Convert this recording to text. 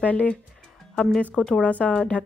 पहले हमने इसको थोड़ा सा ढक।